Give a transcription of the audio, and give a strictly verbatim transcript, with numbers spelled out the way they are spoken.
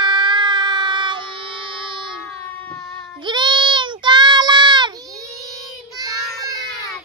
Green color.